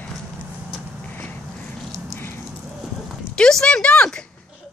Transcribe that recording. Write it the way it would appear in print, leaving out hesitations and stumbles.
Do slam dunk!